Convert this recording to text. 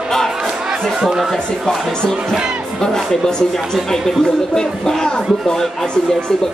เซ็กโทและแต่สิก่อนให้สุดแค่รักในเบอร์สุยางซึ่งไอเป็นหัวและเป็นแฟนลูกน้อยอาซิเลียซิเบอร์.